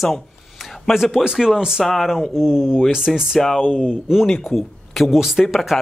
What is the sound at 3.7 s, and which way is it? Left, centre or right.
Speech, centre.